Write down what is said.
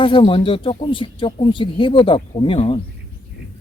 먼저 조금씩 조금씩 해보다 보면.